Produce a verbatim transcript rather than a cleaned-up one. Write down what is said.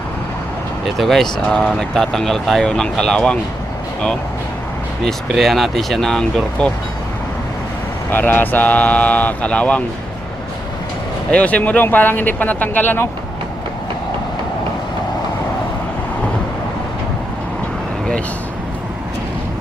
Ito guys, ah, nagtatanggal tayo ng kalawang, no? Ni-sprayan natin siya ng Durco para sa kalawang. Ayusin mo dong, parang hindi pa natanggal ano. Ayan guys.